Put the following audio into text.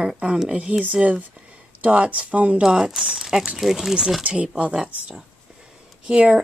Adhesive dots, foam dots, extra adhesive tape, all that stuff. Here